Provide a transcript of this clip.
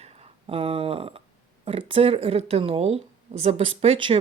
Це ретинол забезпечує.